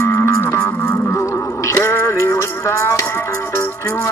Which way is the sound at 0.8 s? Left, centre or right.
Left.